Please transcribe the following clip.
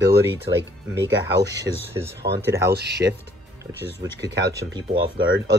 Ability to like make a house, his haunted house shift, which could catch some people off guard.